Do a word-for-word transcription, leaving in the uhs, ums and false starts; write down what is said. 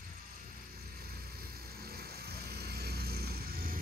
(no speech)